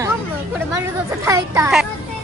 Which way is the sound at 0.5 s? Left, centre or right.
Centre.